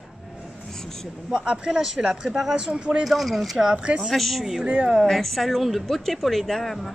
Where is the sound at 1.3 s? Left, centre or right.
Right.